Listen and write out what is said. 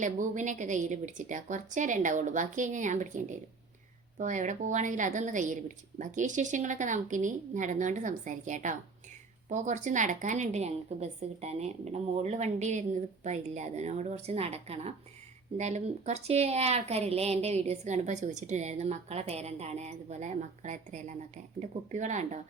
ലബൂബിനെയൊക്കെ കയ്യിൽ പിടിച്ചിട്ടാണ് കുറച്ച് നേരം ഉണ്ടാവുള്ളൂ, ബാക്കി കഴിഞ്ഞാൽ ഞാൻ പിടിക്കേണ്ടി വരും. അപ്പോൾ എവിടെ പോവുകയാണെങ്കിലും അതൊന്ന് കയ്യിൽ പിടിക്കും. ബാക്കി വിശേഷങ്ങളൊക്കെ നമുക്കിനി നടന്നുകൊണ്ട് സംസാരിക്കാം കേട്ടോ. അപ്പോൾ കുറച്ച് നടക്കാനുണ്ട് ഞങ്ങൾക്ക് ബസ് കിട്ടാൻ. ഇവിടെ മുകളിൽ വണ്ടി വരുന്നത് ഇപ്പം ഇല്ല, അതുകൊണ്ട് കുറച്ച് നടക്കണം. എന്തായാലും കുറച്ച് ആൾക്കാരില്ലേ എന്റെ വീഡിയോസ് കാണുമ്പോൾ ചോദിച്ചിട്ടുണ്ടായിരുന്നു മക്കളെ പേരെന്താണ്, അതുപോലെ മക്കളെ എത്രയല്ലാന്നൊക്കെ. എന്റെ കുപ്പിവള കണ്ടോ?